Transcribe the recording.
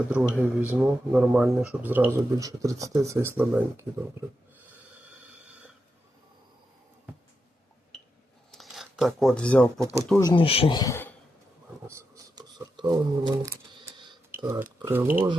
Другий візьму нормальний, щоб зразу більше 30, цей слабенький, добре. Так, от взяв попотужніший. Посортовані вони. Так, приложу.